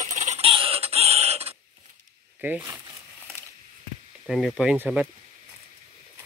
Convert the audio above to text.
Oke, kita ambil poin sahabat.